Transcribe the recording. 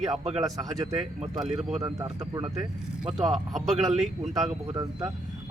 ಹಬ್ಬಗಳ ಸಹಜತೆ ಮತ್ತು ಅಲ್ಲಿರಬಹುದಾದಂಥ ಅರ್ಥಪೂರ್ಣತೆ ಮತ್ತು ಆ ಹಬ್ಬಗಳಲ್ಲಿ ಉಂಟಾಗಬಹುದಾದಂಥ.